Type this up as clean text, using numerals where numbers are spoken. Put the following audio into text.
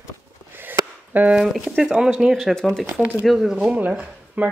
Ik heb dit anders neergezet, want ik vond het heel tijd rommelig. Maar